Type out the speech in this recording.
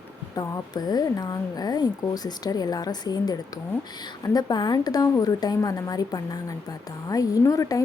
Top நாங்கள் என் கோ sister எல்லாரும் சேர்ந்து எடுத்தோம். அந்த பேண்ட்டு தான் ஒரு டைம் அந்த மாதிரி பண்ணாங்கன்னு பார்த்தா, இன்னொரு டைம்.